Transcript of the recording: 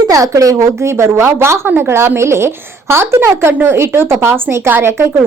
ಕಡೆ ಹೋಗಿ ಬರುವ ವಾಹನಗಳ ಮೇಲೆ ಹದ್ದಿನ ಕಣ್ಣು ಇಟ್ಟು ತಪಾಸಣೆ ಕಾರ್ಯ ಕೈಗೊಳ್ಳುತ್ತಿದ್ದಾರೆ.